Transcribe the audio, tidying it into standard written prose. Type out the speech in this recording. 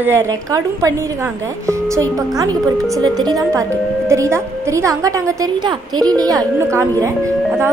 அதை ரெக்கார்டும் பண்ணியிருக்காங்க. ஸோ இப்போ காமிக்க போகிற பிக்சரில் தெரியுதான்னு பாருங்க. தெரியுதா? தெரியுதா? அங்காட்டாங்க தெரியுதா? தெரியலையா? இன்னும் காமிக்கிறேன். அதாவது.